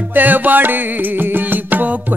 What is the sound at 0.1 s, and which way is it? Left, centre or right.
Music, right.